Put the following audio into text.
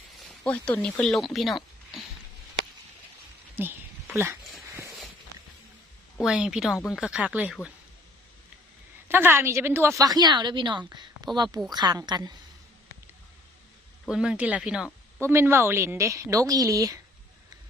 โอ้ยต้นนี้เพิ่นล้มพี่น้อง นี่พูดละ อวยให้พี่น้องเบิ่งคักๆเลยพุ่น ทางข้างนี่จะเป็นถั่วฝักยาวเด้อพี่น้อง เพราะว่าปลูกข้างกัน พุ่นเบิ่งติล่ะพี่น้องบ่แม่นเว้าเล่นเด้ดกอีหลี